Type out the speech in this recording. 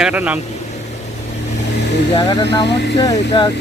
জায়গাটার নাম কি? এই জায়গাটার নাম হচ্ছে এটা।